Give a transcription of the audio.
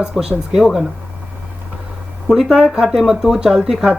ಕ್ವಶನ್ಸ್ಗೆ ಹೋಗೋಣ. ಉಳಿತಾಯ ಖಾತೆ ಮತ್ತು ಚಾಲ್ತಿ ಖಾತೆ.